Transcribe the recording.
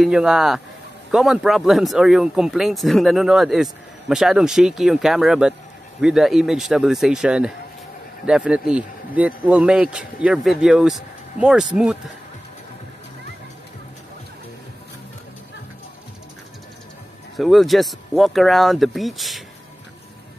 Yung common problems or yung complaints ng nanonood is masyadong shaky yung camera, but with the image stabilization, definitely it will make your videos more smooth. So we'll just walk around the beach.